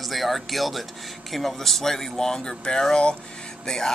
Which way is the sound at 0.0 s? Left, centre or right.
Centre.